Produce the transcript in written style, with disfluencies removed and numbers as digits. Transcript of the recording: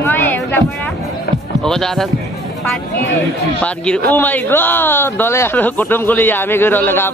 Ngo Euja Bora. Oko jaga? Patgiri. Patgiri. Oh my God! Doley aru Kutum Kuli yame gíro légapé.